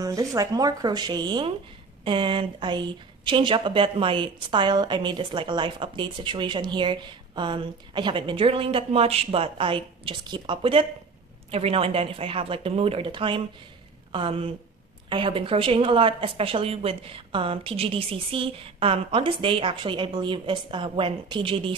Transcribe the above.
This is like more crocheting, and I changed up a bit my style. I made this like a life update situation here. I haven't been journaling that much, but I just keep up with it every now and then if I have like the mood or the time. I have been crocheting a lot, especially with TGDCC. On this day, actually, I believe is when TGD